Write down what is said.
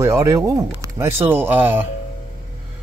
Audio. Ooh, nice little.